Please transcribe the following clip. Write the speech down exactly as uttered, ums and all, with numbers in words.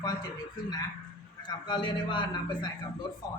กว้าง เจ็ด นิ้วครึ่งนะนะครับ ก็เรียกได้ว่านำไปใส่กับรถฟอร์ด